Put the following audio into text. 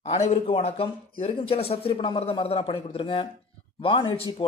அனைவருக்கும் வணக்கம். இது வரைக்கும் சில சப்ஸ்கிரைப் பண்ணாமல் இருந்தால் மறந்துனா பண்ணி கொடுத்துருங்க. வா நிகழ்ச்சி.